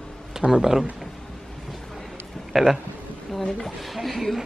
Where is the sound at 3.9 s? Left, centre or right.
Centre.